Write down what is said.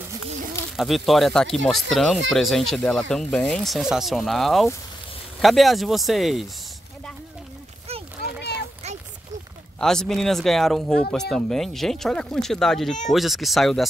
A Vitória tá aqui mostrando o presente dela também, sensacional. Cadê as de vocês? As meninas ganharam roupas também. Gente, olha a quantidade de coisas que saiu dessa.